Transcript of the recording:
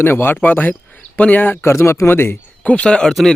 वाट पाहत आहेत. पण या कर्जमाफीमध्ये खूप साऱ्या अडचणी.